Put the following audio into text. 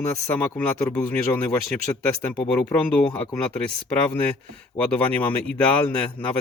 U nas sam akumulator był zmierzony właśnie przed testem poboru prądu. Akumulator jest sprawny, ładowanie mamy idealne, nawet